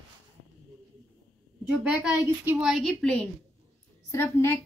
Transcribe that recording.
जो बैक आएगी इसकी वो आएगी प्लेन, सिर्फ नेक।